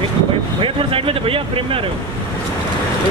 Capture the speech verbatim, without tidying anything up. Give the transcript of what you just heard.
भैया थोड़ा साइड में भैया, फ्रेम में आ रहे हो।